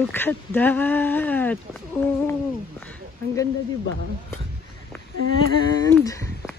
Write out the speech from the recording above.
Look at that! Oh, ang ganda, di ba? And